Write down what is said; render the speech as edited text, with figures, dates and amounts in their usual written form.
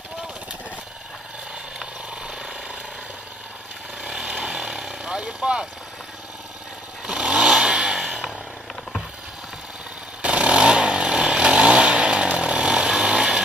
А ебать!